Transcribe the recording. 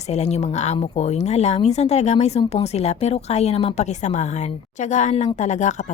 Selan yung mga amo ko. Yun nga lang, minsan talaga may sumpong sila pero kaya naman pakisamahan. Tiyagaan lang talaga kapag